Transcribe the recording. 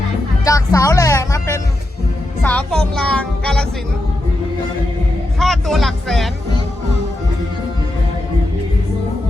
จากสาวแหล่มาเป็น สาวโปงลางกาลสินธุ์ ค่าตัวหลักแสน